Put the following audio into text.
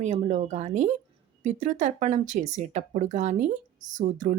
సమయంలో కానీ, పితృతర్పణం చేసేటప్పుడు కానీ శూద్రులు.